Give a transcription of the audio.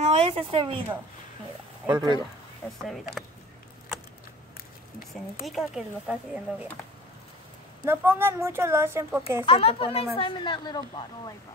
No es este ruido. Mira. ¿Cuál ruido? Este ruido. Significa que lo estás haciendo bien. No pongan mucho lotion porque se te pone más. Slime in that little bottle I brought.